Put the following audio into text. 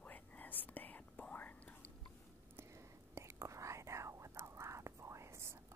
Witness they had borne. They cried out with a loud voice.